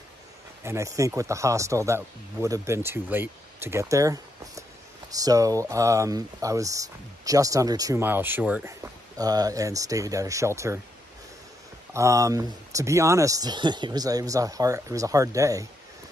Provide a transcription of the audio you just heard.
And I think with the hostel that would have been too late to get there. So I was just under 2 miles short and stayed at a shelter. To be honest, it was a hard day.